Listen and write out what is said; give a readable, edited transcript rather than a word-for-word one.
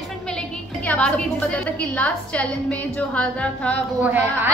मिलेगी। कि आप सबको पता था कि लास्ट चैलेंज में जो हारा था वो है।